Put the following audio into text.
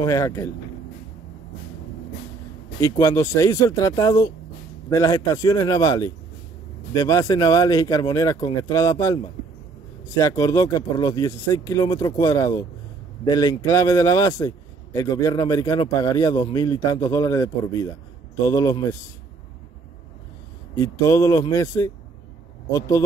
Es aquel. Y cuando se hizo el tratado de las estaciones navales, de bases navales y carboneras con Estrada Palma, se acordó que por los 16 kilómetros cuadrados del enclave de la base, el gobierno americano pagaría 2.000 y tantos dólares de por vida, todos los meses. Y todos los meses, o todos